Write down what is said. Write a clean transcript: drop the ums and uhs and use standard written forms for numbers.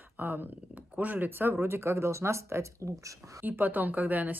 Кожа лица вроде как должна стать лучше. И потом, когда я на